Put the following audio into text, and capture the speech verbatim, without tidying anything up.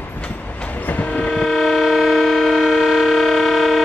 (no speech)